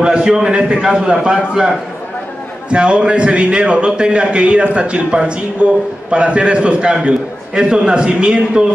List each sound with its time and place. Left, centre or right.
0.0 s a man's voice: centre